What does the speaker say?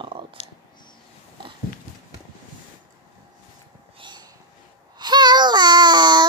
Hello.